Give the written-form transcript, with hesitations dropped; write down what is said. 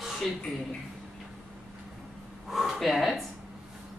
4, 5.